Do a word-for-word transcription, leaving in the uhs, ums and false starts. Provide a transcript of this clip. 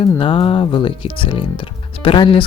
На великий циліндр. Спіральні.